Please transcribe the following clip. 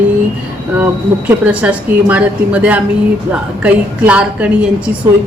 मुख्य प्रशासकीय इमारतीमध्ये आम्ही काही क्लार्क आणि यांची सोय.